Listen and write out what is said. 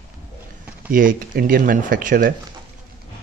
ये एक Indian manufacture है।